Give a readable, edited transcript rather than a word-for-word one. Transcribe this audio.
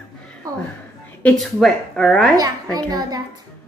Oh. It's wet, alright? Yeah, I know that.